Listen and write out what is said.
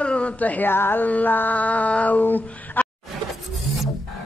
يا الله.